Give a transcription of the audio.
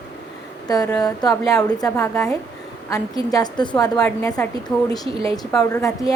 तर तो आपल्या आवडीचा भाग आहे. आणखीन जास्त स्वाद वाढण्यासाठी थोडीशी इलायची पावडर घातली.